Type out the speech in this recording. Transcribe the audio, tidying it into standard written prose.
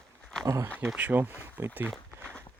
А якщо пойти.